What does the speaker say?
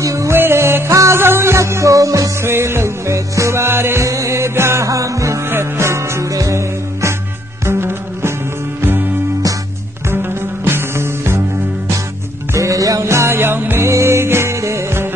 ဝေးတဲ့ခါဆုံးရက်ကိုမိတ်ဆွေလုံးမဲ့ဆိုပါတယ်။ ဒါဟာမင်းထက်တော့ချူတယ်။ ရောက်လာရောက်မေးခဲ့တဲ့။